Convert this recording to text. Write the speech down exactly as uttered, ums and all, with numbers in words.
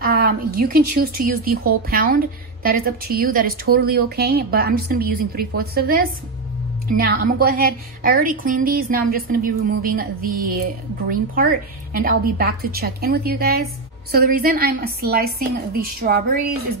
Um, you can choose to use the whole pound. That is up to you. That is totally okay. But I'm just gonna be using three fourths of this. Now I'm gonna go ahead. I already cleaned these. Now I'm just gonna be removing the green part, and I'll be back to check in with you guys. So the reason I'm slicing the strawberries is